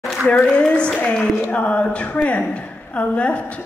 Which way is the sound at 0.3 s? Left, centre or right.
Centre.